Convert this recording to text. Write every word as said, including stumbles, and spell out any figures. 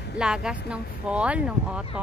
Lagas ng fall, ng autumn.